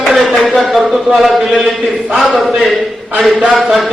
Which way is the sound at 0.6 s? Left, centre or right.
Centre.